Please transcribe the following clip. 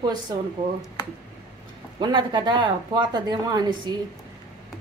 పోస్తాం అనుకో, ఉన్నది కదా పోతుందేమో అనేసి.